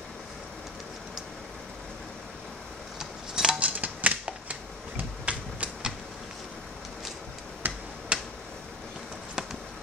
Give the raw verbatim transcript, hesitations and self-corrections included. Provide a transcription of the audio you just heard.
(no speech)